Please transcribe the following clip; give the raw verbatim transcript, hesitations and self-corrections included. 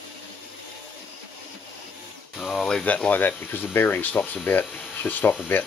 I'll leave that like that because the bearing stops about, should stop about.